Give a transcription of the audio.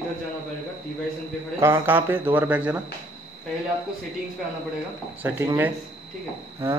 इधर जाना पड़ेगा, device and preference. कहाँ पे दोबारा बैक जाना? पहले आपको सेटिंग्स पे आना पड़ेगा। सेटिंग में, ठीक है। हाँ।